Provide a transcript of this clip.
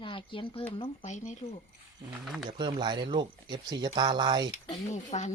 ลาเขียนเพิ่มลงไปในลูก อย่าเพิ่มหลายเลยลูก FC จะตาลาย อันนี้ฝัน